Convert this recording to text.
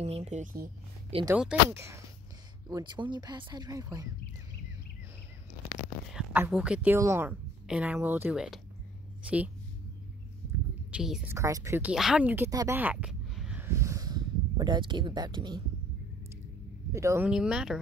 Me and Pookie. And don't think, when you pass that driveway, I will get the alarm, and I will do it. See? Jesus Christ, Pookie. How did you get that back? My dad gave it back to me. It don't even matter.